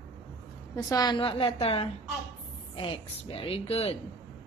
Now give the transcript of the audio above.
This one, what letter? X. X. Very good.